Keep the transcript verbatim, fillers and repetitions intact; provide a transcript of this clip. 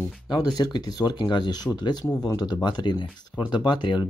Now the circuit is working as it should. Let's move on to the battery next. For the battery, I'll